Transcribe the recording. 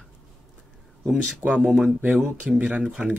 음식과 몸은 매우 긴밀한 관계.